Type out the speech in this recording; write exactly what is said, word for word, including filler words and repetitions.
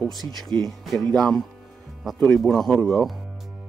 Kousíčky, který dám na tu rybu nahoru, jo.